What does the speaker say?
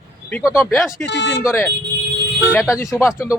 বিগত বেশ কিছুদিন ধরে নেতাজি সুভাষচন্দ্র।